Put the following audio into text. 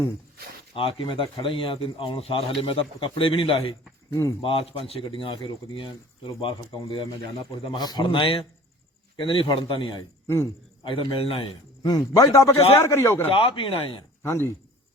آ کے میں تاں کھڑا ہی آ تے آؤن سار ہلے میں تاں کپڑے وی نہیں لاہے۔ باہر چ پنج چھے گڈیاں آ کے رکدیاں، چلو باہر کھڑکاؤندے آ، میں جانا پچھدا، میں کہیا پھڑن آئے آ؟ کہندے نہیں، پھڑن تاں نہیں آئے، اج تاں ملن آئے آ۔ بائی دب کے شیئر کری جاؤ کراں۔ چاہ پین آئے آ۔ ہاں جی۔